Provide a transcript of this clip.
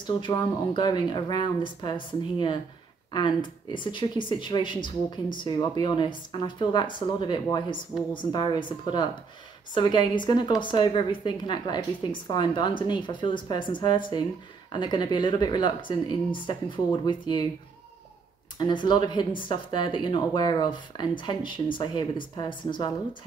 Still drama ongoing around this person here. And it's a tricky situation to walk into, I'll be honest. And I feel that's a lot of it why his walls and barriers are put up. So again, he's going to gloss over everything and act like everything's fine. But underneath, I feel this person's hurting and they're going to be a little bit reluctant in stepping forward with you. And there's a lot of hidden stuff there that you're not aware of, and tensions I hear with this person as well. A lot of